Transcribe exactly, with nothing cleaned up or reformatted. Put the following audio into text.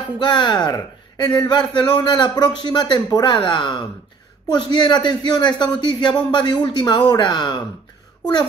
Jugar en el Barcelona la próxima temporada. Pues bien, atención a esta noticia bomba de última hora. Una